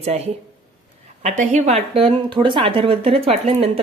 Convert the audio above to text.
आहे. आता हे वाटण थोडंसं आधरवधरच वाटलं, नंतर.